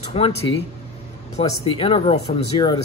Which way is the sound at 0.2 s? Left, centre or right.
Left.